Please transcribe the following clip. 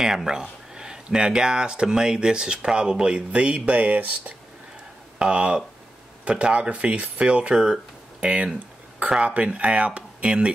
Camera. Now guys, to me this is probably the best photography filter and cropping app in the